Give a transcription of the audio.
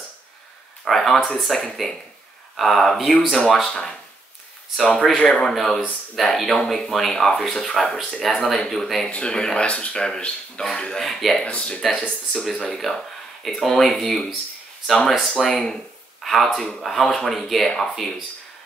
Alright, on to the second thing. Views and watch time. So I'm pretty sure everyone knows that you don't make money off your subscribers. It has nothing to do with anything. So if you're gonna buy subscribers, don't do that. Yeah, that's stupid. That's just the stupidest way to go. It's only views. So I'm gonna explain how much money you get off views.